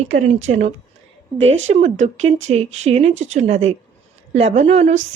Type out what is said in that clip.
అంగీకరించెను. దేశము దుఃఖించి క్షీణించుచున్నది. లెబనోను.